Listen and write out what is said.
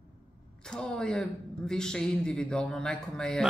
To je više individualno, nekome je.